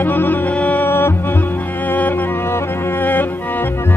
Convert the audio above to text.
(no speech)